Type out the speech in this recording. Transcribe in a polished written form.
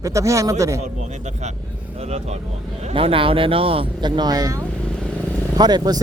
เป็นตะแพงน้ำตัวนี้ ถอดหมวกให้ตะขักแล้วเราถอดหมวก หนาวหนาวๆแน่นอนจักหน่อยเขาได้เปอร์